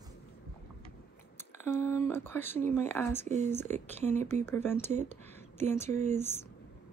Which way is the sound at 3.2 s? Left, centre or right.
Right.